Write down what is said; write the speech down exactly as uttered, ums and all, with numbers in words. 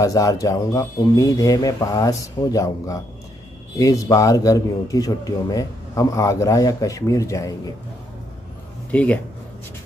बाज़ार जाऊंगा। उम्मीद है मैं पास हो जाऊंगा। इस बार गर्मियों की छुट्टियों में हम आगरा या कश्मीर जाएंगे। ठीक है।